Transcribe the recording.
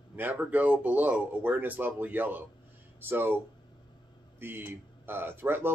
Never go below awareness level yellow. So the threat level.